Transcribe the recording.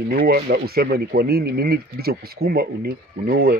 Niua na useme ni kwa nini, nini kilichokusukuma uniue.